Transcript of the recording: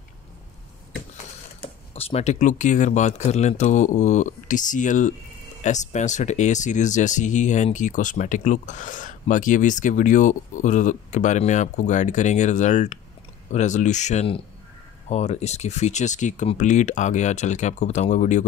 Cosmetic look की अगर बात कर लें तो TCL S65A series जैसी ही है इनकी कॉस्मेटिक लुक। बाकी अभी इसके वीडियो के बारे में आपको गाइड करेंगे, रिज़ल्ट, रेजोल्यूशन और इसके फ़ीचर्स की कंप्लीट आगे चल के आपको बताऊंगा। वीडियो को।